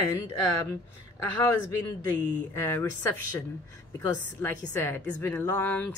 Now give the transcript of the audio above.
And how has been the reception? Because, like you said, it's been a long